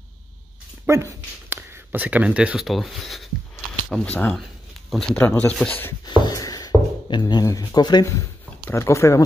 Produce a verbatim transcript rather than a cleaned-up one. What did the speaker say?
Bueno, básicamente eso es todo. Vamos a concentrarnos después en el cofre. Para el cofre vamos.